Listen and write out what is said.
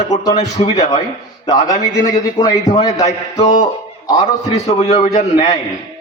করতে অনেক সুবিধা হয়। তো আগামী দিনে যদি কোনো এই ধরনের দায়িত্ব আরও শ্রী সবুজ অভিযান নেয়,